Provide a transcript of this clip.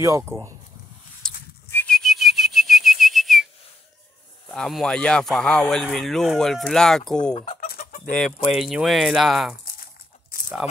Yoko. Estamos allá fajados, Elvin Lugo, el flaco de Peñuela. Estamos.